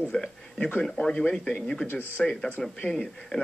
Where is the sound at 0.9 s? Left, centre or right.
Centre.